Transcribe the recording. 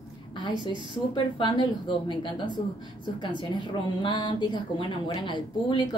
Ay, soy súper fan de los dos, me encantan sus canciones románticas, cómo enamoran al público.